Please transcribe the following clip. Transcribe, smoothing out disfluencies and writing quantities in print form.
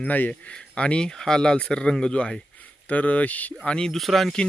नाही आहे. आणि हा लालसर रंग जो आहे तर आणि दुसरा आणखीन.